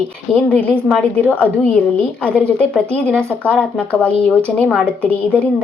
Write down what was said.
ಏನು ರಿಲೀಸ್ ಮಾಡಿದ್ದೀರೋ ಅದು ಇರಲಿ, ಅದರ ಜೊತೆ ಪ್ರತಿದಿನ ಸಕಾರಾತ್ಮಕವಾಗಿ ಯೋಚನೆ ಮಾಡುತ್ತೀರಿ. ಇದರಿಂದ.